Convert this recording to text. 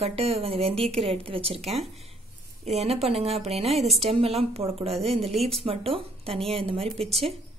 கட்டு வந்து வெந்தயக்கீரை எடுத்து வச்சுருக்கேன். இது என்ன பண்ணுங்க அப்படின்னா, இது ஸ்டெம் எல்லாம் போடக்கூடாது, இந்த லீவ்ஸ் மட்டும் தனியாக இந்த மாதிரி பிச்சு.